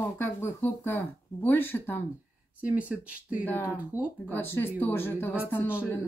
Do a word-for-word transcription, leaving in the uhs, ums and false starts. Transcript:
Как бы хлопка больше там. семьдесят четыре да, тут хлопка. двадцать шесть тоже это восстановлено.